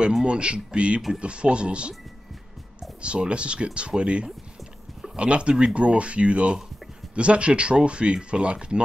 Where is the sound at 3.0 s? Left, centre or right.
Right.